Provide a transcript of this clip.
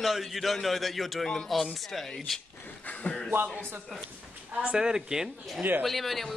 No, you don't know that you're doing them on stage. While also Say that again? Yeah. William O'Neill.